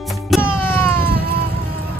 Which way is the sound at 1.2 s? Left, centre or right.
Left.